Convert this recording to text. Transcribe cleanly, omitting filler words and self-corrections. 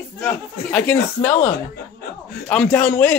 I can smell them. I'm downwind.